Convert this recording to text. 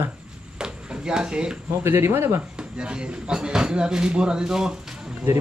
Kerja sih. Oh, kerja di mana, Bang? Jadi pas juga tapi libur waktu itu. Jadi.